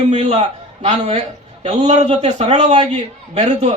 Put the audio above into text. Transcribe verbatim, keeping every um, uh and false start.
ಇಲ್ಲ. ನಾನು ಎಲ್ಲರ ಜೊತೆ ಸರಳವಾಗಿ ಬೆರೆತು.